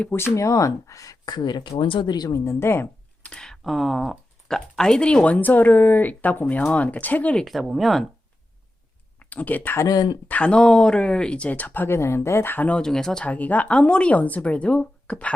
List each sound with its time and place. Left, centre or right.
0.3 s speech: left
2.3 s a woman's voice: left
3.2 s speech: centre
7.4 s speech: centre
9.1 s speech: left
9.8 s speech: left
10.2 s speech: centre
12.6 s speech: centre
13.2 s speech: left